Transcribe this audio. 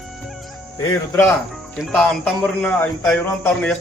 ಏ ರುದ್ರ, ಇಂಥ ಅಂತಂಬ್ರನ್ನ, ಇಂಥ ಇರುವಂತವ್ರನ್ನ.